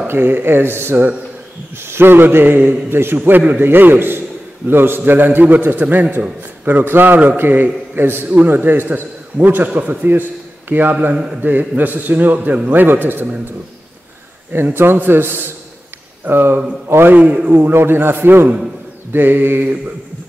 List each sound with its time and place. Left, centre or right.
0.1 s a man's voice: right
14.5 s a man's voice: right
17.5 s a man's voice: right